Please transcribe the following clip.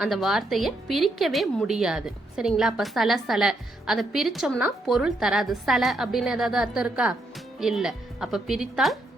அந்த வார்த்தையை பிரிக்கவே முடியாது. சரிங்களா? அப்ப சல சல அதை பிரிச்சோம்னா பொருள் தராது. சல அப்படின்னு ஏதாவது அர்த்தம் இருக்கா? இல்லை. அப்ப பிரித்தால்